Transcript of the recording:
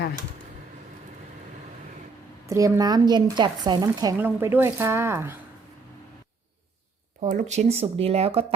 เตรียมน้ำเย็นจัดใส่น้ำแข็งลงไปด้วยค่ะ พอลูกชิ้นสุกดีแล้วก็